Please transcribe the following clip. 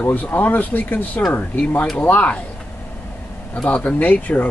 Was honestly concerned he might lie about the nature of